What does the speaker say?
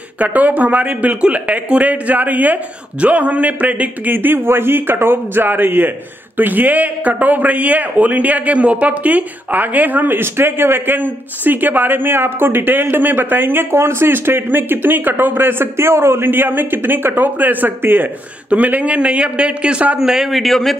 Cut off हमारी बिल्कुल accurate जा रही है, जो हमने प्रेडिक्ट की थी वही कट ऑफ जा रही है। तो ये कट ऑफ रही है ऑल इंडिया के मॉपअप की। आगे हम स्टेट के वैकेंसी के बारे में आपको डिटेल्ड में बताएंगे, कौन सी स्टेट में कितनी कट ऑफ रह सकती है और ऑल इंडिया में कितनी कट ऑफ रह सकती है। तो मिलेंगे नई अपडेट के साथ नए वीडियो में।